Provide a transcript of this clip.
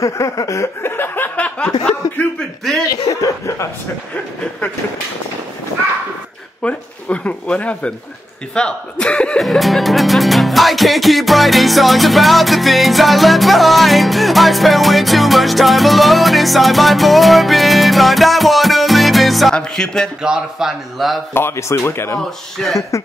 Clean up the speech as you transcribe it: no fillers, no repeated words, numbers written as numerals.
I'm Cupid, bitch! What happened? He fell. I can't keep writing songs about the things I left behind. I spent way too much time alone inside my morbid mind. I want to live inside. I'm Cupid, god of finding love. Obviously, look at him. Oh shit.